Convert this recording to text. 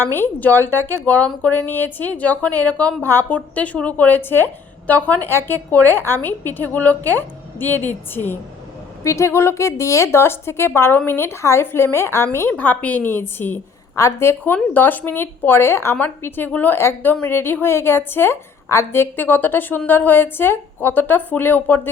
আমি জলটাকে গরম করে নিয়েছি। যখন এরকম ভাপ উঠতে শুরু করেছে তখন এক এক করে আমি পিঠেগুলোকে দিয়ে দিচ্ছি। পিঠেগুলোকে দিয়ে 10 থেকে 12 মিনিট হাই ফ্লেমে আমি ভাপিয়ে নিয়েছি। আর দেখুন 10 মিনিট পরে আমার পিঠেগুলো একদম রেডি হয়ে গেছে। আর দেখতে কতটা সুন্দর হয়েছে, কতটা ফুলে উপর দিকে।